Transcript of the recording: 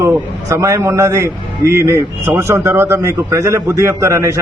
సమయం ఉన్నది. ఈ సంవత్సరం తర్వాత మీకు ప్రజలే బుద్ధి చెప్తారు అనేసి.